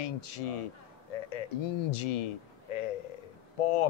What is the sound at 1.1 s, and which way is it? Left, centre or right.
Bird, left.